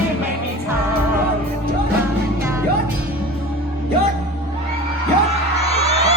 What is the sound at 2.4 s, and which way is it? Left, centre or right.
Music, centre.